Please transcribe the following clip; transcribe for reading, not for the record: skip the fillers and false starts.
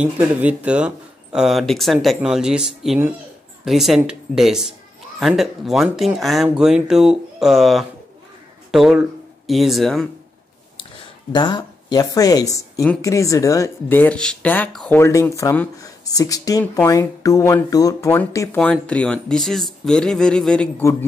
Linked with Dixon Technologies in recent days. And one thing I am going to told is the FIIs increased their stock holding from 16.21 to 20.31. This is very, very, very good.